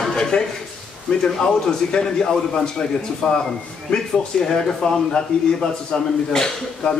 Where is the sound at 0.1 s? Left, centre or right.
Centre.